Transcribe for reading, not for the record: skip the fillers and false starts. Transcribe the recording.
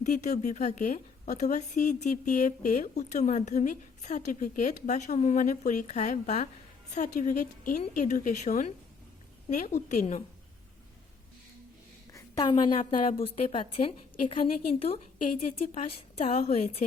দ্বিতীয় বিভাগে অথবা সিজিপিএ পেয়ে উচ্চ মাধ্যমিক সার্টিফিকেট বা সমমানের পরীক্ষায় বা certificate in education উত্তীর্ণ। তার মানে আপনারা বুঝতেই পাচ্ছেন, এখানে কিন্তু এইচএসসি পাস চাওয়া হয়েছে।